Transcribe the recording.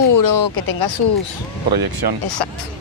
Que tenga sus... Proyección. Exacto.